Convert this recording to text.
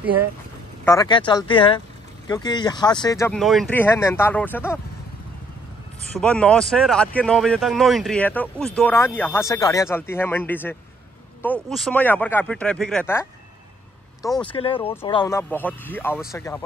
हैं, ट्रकें चलती हैं, क्योंकि यहाँ से जब नो एंट्री है नैनीताल रोड से, तो सुबह 9 से रात के 9 बजे तक नो एंट्री है, तो उस दौरान यहाँ से गाड़ियाँ चलती हैं मंडी से, तो उस समय यहाँ पर काफ़ी ट्रैफिक रहता है, तो उसके लिए रोड चौड़ा होना बहुत ही आवश्यक यहाँ पर।